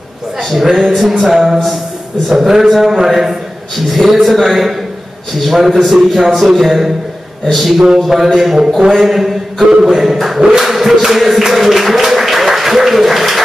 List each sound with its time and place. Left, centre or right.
0.4 s speech: centre
7.7 s speech: centre
8.5 s a man's voice: centre
10.6 s music: centre